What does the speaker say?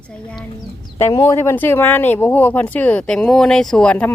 ใส่ยานี้ แตงโมที่เพิ่นซื้อมานี่บ่ฮู้ว่าเพิ่นซื้อแตงโมในสวนธรรม